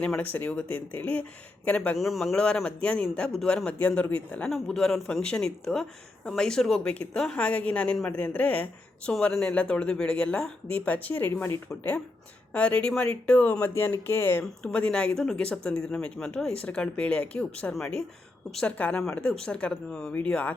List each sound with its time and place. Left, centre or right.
0.2 s speech: centre
2.0 s a man's voice: centre
2.3 s speech: centre
4.4 s a man's voice: centre; by 14.4 s left
14.6 s speech: centre